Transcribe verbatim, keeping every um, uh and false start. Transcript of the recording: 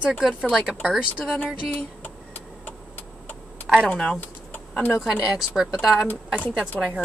Are good for like a burst of energy. I don't know. I'm no kind of expert, but that I'm, I think that's what I heard.